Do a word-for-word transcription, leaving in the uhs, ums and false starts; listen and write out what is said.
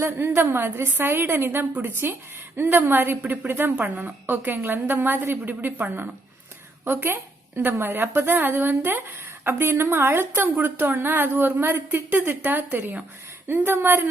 இந்த மாதிரி சைடனி தான் பிடிச்சி இந்த மாதிரி இப்படி இப்படி தான் பண்ணணும். ஓகேங்களா? இந்த மாதிரி இப்படி இப்படி பண்ணணும். ஓகே, இந்த மாதிரி. அப்பதான் அது வந்து அப்படி நம்ம அழுத்தம் கொடுத்தோம்னா அது ஒரு மாதிரி திட்டு திட்டா தெரியும். இந்த மாதிரி.